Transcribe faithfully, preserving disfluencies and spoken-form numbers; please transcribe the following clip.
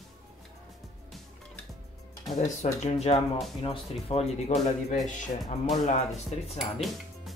Adesso aggiungiamo i nostri fogli di colla di pesce ammollati, strizzati.